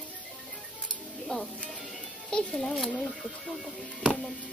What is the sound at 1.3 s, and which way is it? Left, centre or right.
Speech, left.